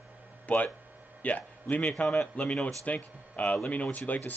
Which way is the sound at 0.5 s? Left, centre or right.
Left.